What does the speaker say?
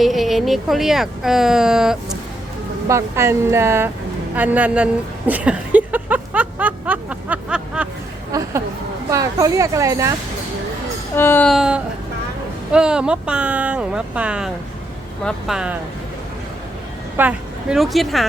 ไอ้นี่เขาเรียก บักอัน นั้น บักเขาเรียกอะไรนะ เออ เออมะปางมะปาง มะปาง ไป ไม่รู้คิดหา